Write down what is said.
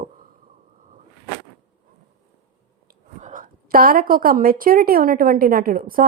తారక్ ఒక మెచ్యూరిటీ ఉన్నటువంటి నటుడు. సో